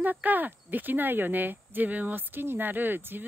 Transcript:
なかできないよね。自分を好きになる、自分。